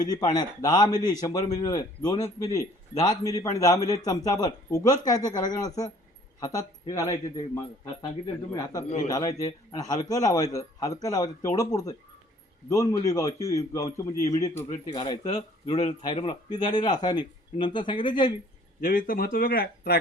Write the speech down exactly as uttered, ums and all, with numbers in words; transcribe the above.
Milli पाण्यात, दहा milli, शंभर मिली नव्हे, दोनच मिली, दहाच मिली पाणी, दहा मिली चमचाभर. उगच काय ते करायचं असं हातात हे घालायचे, ते मा- सांगितले तुम्ही, हातात हे घालायचे आणि हलकं लावायचं, हलकं लावायचं तेवढं पुरतं. दोन मुली गावची गावची म्हणजे इमिडिएट ते घालायचं जुळेल थायरम. ती झाली रासायनिक. नंतर सांगितलं जैविक. जैविकचं महत्त्व वेगळं आहे. ट्राय.